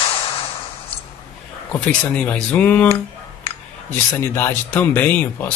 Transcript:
Confeccionei mais uma. De sanidade também, eu posso.